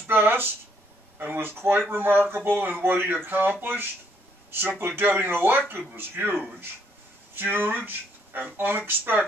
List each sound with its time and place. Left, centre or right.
0.0 s speech: right